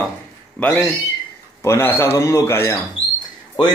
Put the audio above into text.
¿Vale? Pues nada, está todo el mundo callado. Hoy